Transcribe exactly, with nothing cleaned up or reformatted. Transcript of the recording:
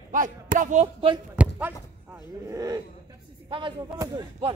Vai, travou, foi, vai. Aê. Vai mais um, vai mais um, bora.